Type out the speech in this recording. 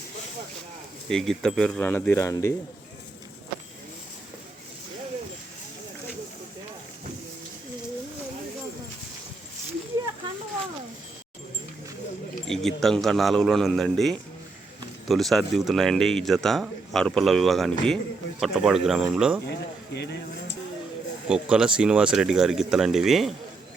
ఈ గిత్త పేరు రణధీర అండి. ఈ గిత్త ఇంకా 4లోనే ఉందండి. తొలిసారి దిగుతున్నాయండి ఈ జత ఆరుపల్ల విభాగానికి పొట్లపాడు గ్రామంలో. కుక్కల శ్రీనివాసరెడ్డి గారి గిత్తలండి ఇవి.